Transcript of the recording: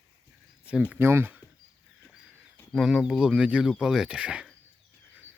Цим пнем можна було в неділю палити ще.